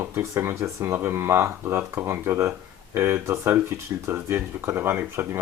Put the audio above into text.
W tym segmencie cenowym ma dodatkową diodę do selfie, czyli do zdjęć wykonywanych przednim.